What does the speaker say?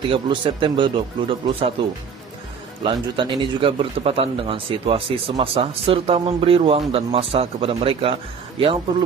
30 September 2021. Lanjutan ini juga bertepatan dengan situasi semasa serta memberi ruang dan masa kepada mereka yang perlu.